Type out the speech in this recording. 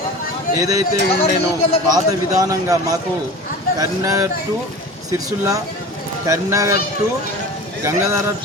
ఏదైతే ఉండేనో పాత విధానంగా మాకు కరీంనగర్ టు సిరిసిల్ల, కరీంనగర్ టు గంగాధర.